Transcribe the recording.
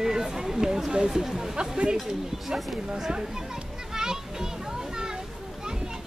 Nee, das weiß ich nicht. Weiß ich nicht. Tschüssi, mach's gut.